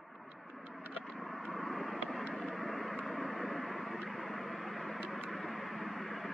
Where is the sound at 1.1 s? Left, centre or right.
Centre.